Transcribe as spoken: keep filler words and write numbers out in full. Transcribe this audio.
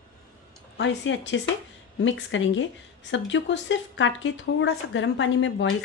और इसे अच्छे से मिक्स करेंगे। सब्जियों को सिर्फ काट के थोड़ा सा गर्म पानी में बॉईल।